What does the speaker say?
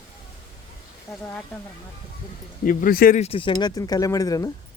ಅದು ಆತಂದ್ರೆ ಮತ್ತೆ ತಿಂತೀವಿ. ಇಬ್ರು ಸೇರಿ ಇಷ್ಟು ಶೇಂಗಾ ತಿಂದು ಖಾಲಿ ಮಾಡಿದ್ರೇನ?